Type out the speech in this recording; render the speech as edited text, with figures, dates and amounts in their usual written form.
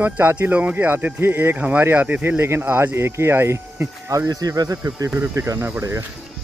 चाची लोगों की आती थी, एक हमारी आती थी, लेकिन आज एक ही आई। अब इसी पे से 50-50 करना पड़ेगा।